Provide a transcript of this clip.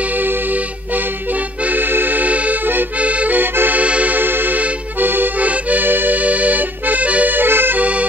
(no speech)